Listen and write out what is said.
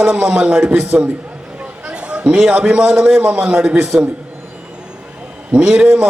మమ్మల్ని నడిపిస్తుంది, మీ అభిమానమే మమ్మల్ని నడిపిస్తుంది, మీరే మా.